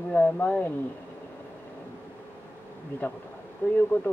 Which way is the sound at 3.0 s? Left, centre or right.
Left.